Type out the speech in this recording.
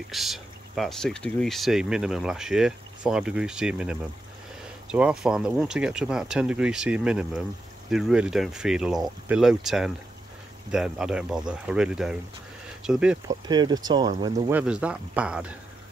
About 6 degrees C minimum last year, 5 degrees C minimum. So I find that once I get to about 10 degrees C minimum, they really don't feed a lot. Below 10, then I don't bother, I really don't. So there'll be a period of time when the weather's that bad.